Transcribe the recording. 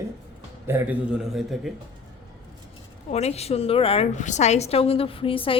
Varieties ওজনের হয়ে থাকে। অনেক সুন্দর, আর সাইজটাও কিন্তু ফ্রি সাইজ।